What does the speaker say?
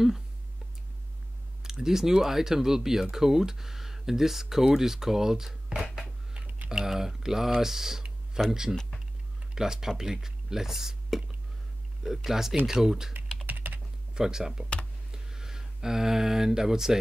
This new item will be a code, and this code is called class function, class public, let's class encode, for example. And I would say